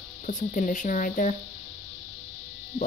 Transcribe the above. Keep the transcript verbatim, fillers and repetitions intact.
Put some conditioner right there.